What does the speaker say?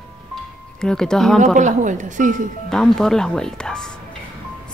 Creo que todas van por las vueltas, sí. Van por las vueltas.